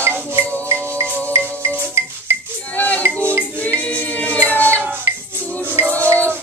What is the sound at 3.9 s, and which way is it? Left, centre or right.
Music, left.